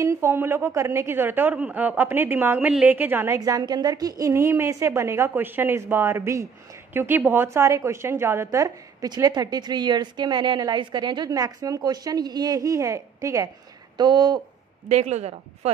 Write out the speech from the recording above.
इन फॉर्मूलों को करने की ज़रूरत है और अपने दिमाग में लेके जाना एग्जाम के अंदर कि इन्हीं में से बनेगा क्वेश्चन इस बार भी, क्योंकि बहुत सारे क्वेश्चन ज़्यादातर पिछले 33 इयर्स के मैंने एनालाइज करे हैं, जो मैक्सिमम क्वेश्चन यही है, ठीक है। तो देख लो ज़रा।